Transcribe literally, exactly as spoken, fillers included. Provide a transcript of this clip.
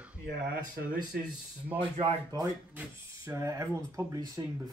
Yeah, so this is my drag bike, which uh, everyone's probably seen before.